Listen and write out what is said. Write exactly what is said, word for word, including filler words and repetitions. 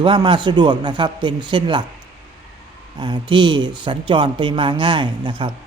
ว่ามาสะดวกนะครับเป็นเส้นหลัก ที่สัญจรไปมาง่ายนะครับ